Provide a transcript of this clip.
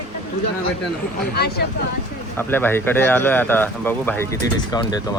आपल्या भाईकडे आलोय आता, बघू भाई किती डिस्काउंट देतो.